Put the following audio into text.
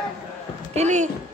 Kili.